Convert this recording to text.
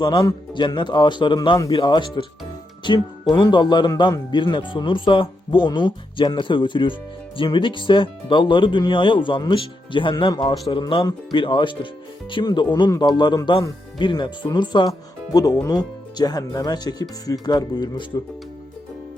Uzanan cennet ağaçlarından bir ağaçtır. Kim onun dallarından birine tutunursa bu onu cennete götürür. Cimrilik ise dalları dünyaya uzanmış cehennem ağaçlarından bir ağaçtır. Kim de onun dallarından birine tutunursa bu da onu cehenneme çekip sürükler buyurmuştu.